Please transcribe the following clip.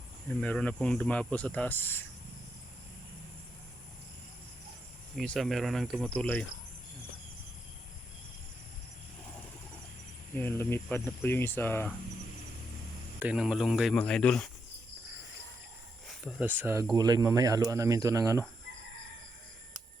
Ayan, meron na pong dumapo sa taas. Yung isa meron nang tumutulay. Yun, lumipad na po yung isa. Tayo ng malunggay mga idol. Para sa gulay mamaya, haluan namin to ng ano,